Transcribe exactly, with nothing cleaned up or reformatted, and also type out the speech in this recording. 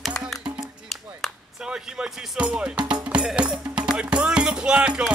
That's how you keep your teeth white. That's how I keep my teeth so white. I burn the plaque off.